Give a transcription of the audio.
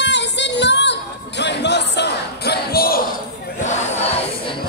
Ist in Not! Kein Wasser, kein Brot!